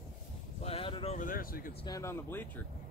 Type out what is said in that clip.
So I had it over there so you could stand on the bleacher.